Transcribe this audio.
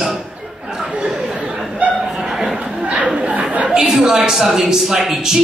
If you like something slightly cheaper,